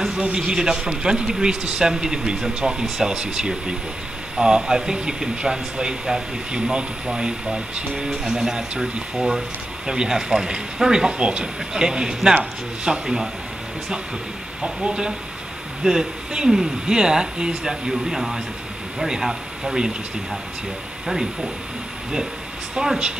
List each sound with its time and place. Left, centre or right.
0.2 s speech: right
14.6 s speech: right
21.1 s speech: centre
22.8 s speech: right